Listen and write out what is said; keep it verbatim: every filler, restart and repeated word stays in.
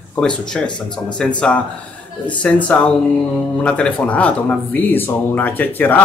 Come è successo, insomma, senza, senza un, una telefonata, un avviso, una chiacchierata.